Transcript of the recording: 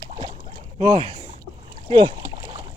โอ้ย